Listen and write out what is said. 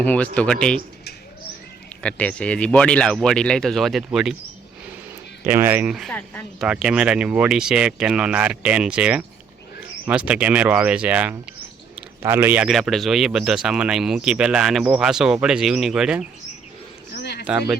હું વસ્તુ ઘટે ઘટે છે હજી. બોડી લાવ, બોડી લઈ તો જોવા દે બોડી કેમેરાની. તો આ કેમેરાની બોડી છે, કેનોન R10 છે. મસ્ત કેમેરો આવે છે આ. તો હાલો, એ આગળ આપણે જોઈએ. બધો સામાન અહીં મૂકી પહેલાં આને બહુ હાસવો પડે જીવની ઘોડે. તો આ.